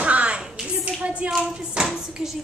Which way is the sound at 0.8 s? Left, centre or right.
Right.